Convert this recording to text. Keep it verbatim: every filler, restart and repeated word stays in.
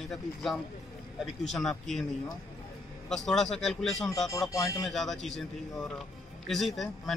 नहीं था कि एग्ज़ाम अभी क्वेश्चन आप किए नहीं हो, बस थोड़ा सा कैलकुलेशन था, थोड़ा पॉइंट में ज़्यादा चीज़ें थी और इजी थे। मैं।